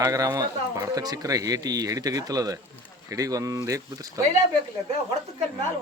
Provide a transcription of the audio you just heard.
ನಾಗರಾಮ ಭಾರತಕ್ಕೆ ಸಿಕ್ಕರೆ ಹೇಟಿ ಹೆಡಿ ತೆಗಿತಲ್ಲ, ಅದ ಹೆಡಿಗೆ ಒಂದು ಹೇಟ್ ಬಿದ್ರೆ. ಬೈಲಬೇಕಲ್ಲ ಹೊಡೆತಕ್ಕಲ್ಲಿ ಮ್ಯಾಲ.